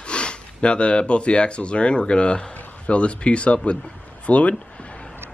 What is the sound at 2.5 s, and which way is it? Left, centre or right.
Speech, left.